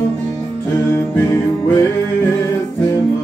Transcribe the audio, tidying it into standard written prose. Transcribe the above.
to be with him.